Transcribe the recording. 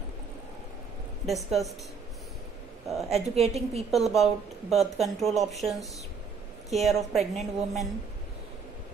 Discussed educating people about birth control options, care of pregnant women.